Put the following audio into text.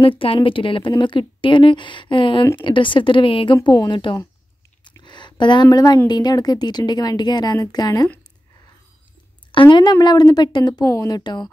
നിൽക്കാനും പറ്റില്ലല്ലോ. അപ്പോൾ നമ്മൾ കിട്ടിയൊരു ഡ്രസ്സ് എടുത്തിട്ട് വേഗം പോന്നു കേട്ടോ. അപ്പോൾ അതാ നമ്മൾ വണ്ടീന്റെ അവിടേക്ക് എത്തിയിട്ടുണ്ടെങ്കിൽ വണ്ടി കയറാൻ നിൽക്കുകയാണ്. അങ്ങനെ നമ്മൾ അവിടെ നിന്ന് പെട്ടെന്ന് പോന്നു കേട്ടോ.